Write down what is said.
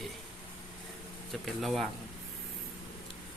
จะเป็นระหว่าง